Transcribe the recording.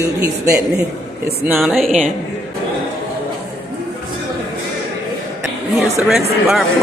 He's letting his nana in. Here's the rest of our